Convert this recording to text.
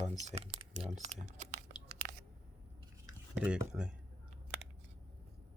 อนแสง ย้อนแสง เลขอะไร